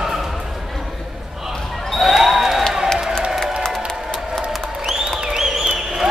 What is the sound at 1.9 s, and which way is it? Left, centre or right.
Basketball bounce, centre.